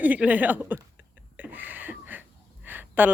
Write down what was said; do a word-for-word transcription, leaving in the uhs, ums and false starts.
อีกแล้ว